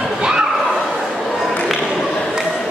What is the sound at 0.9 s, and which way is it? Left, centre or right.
Bow-wow, centre.